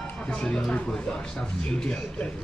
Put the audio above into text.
手すり乗り越えた下進けや。